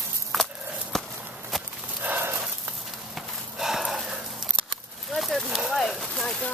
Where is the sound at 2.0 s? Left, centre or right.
Right.